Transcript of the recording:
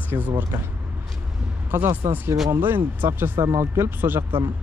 Сборка. Казахстанский болғанда енді запчастарын алып келіп, сол жақтан.